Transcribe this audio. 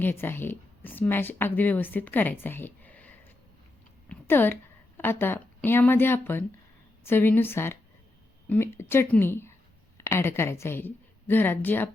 घ्यायचं आहे. स्मॅश अगदी व्यवस्थित करायचं आहे. तर आता यामध्ये आपण चवीनुसार चटणी ॲड करायचं आहे. घरात जे.